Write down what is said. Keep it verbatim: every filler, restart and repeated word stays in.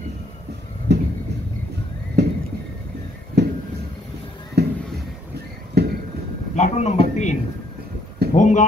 Platoon number तीन, home guard.